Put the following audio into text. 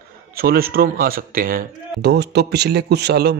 Solar storm आ सकते हैं। दोस्तों, पिछले कुछ सालों।